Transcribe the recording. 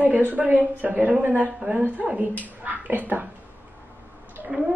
Me quedó súper bien, se los voy a recomendar. A ver dónde está, aquí está.